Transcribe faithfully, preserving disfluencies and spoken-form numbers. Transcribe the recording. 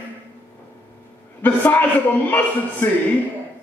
the size of a mustard seed,